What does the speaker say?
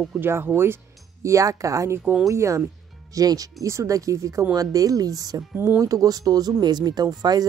Pouco de arroz e a carne com o inhame. Gente, isso daqui fica uma delícia, muito gostoso mesmo. Então faz